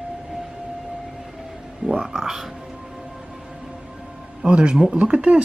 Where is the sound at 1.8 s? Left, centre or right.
Right.